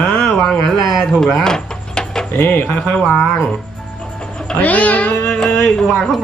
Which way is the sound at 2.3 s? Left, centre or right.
Left.